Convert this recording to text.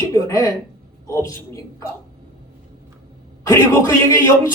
주변에 없습니까? 그리고 그에게